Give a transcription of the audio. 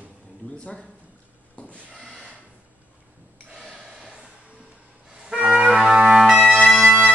Den Dudelsack.